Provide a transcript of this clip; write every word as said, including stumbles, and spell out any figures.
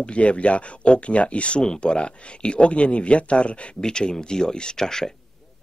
Ugljevlja, ognja i sumpora, i ognjeni vjetar bit će im dio iz čaše.